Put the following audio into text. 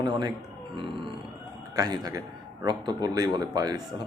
অনেক কাহিনী থাকে। রক্ত পড়লেই বলে পাইলস।